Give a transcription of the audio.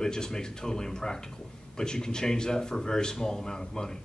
It just makes it totally impractical. But you can change that for a very small amount of money.